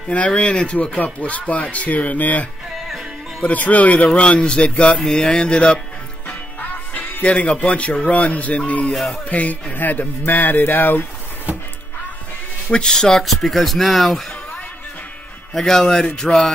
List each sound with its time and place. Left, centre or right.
0.1 s speech: left
3.4 s speech: left
6.9 s music: left
7.6 s speech: left
12.7 s speech: centre
15.5 s speech: centre